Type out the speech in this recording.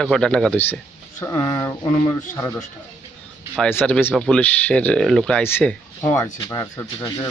কয়টা নাগাদ হয়েছে? অনুমান 10:30। ফায়ার সার্ভিস বা পুলিশের লোকরা আইছে? হ্যাঁ, আইছে, ফায়ার সার্ভিস আছে।